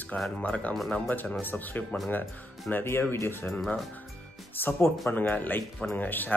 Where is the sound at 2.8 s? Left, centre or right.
Left.